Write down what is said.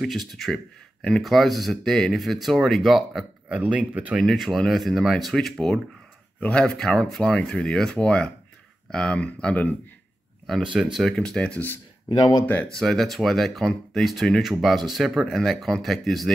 Switches to trip, and it closes it there. And if it's already got a link between neutral and earth in the main switchboard, it'll have current flowing through the earth wire under certain circumstances. We don't want that, so that's why these two neutral bars are separate and that contact is there.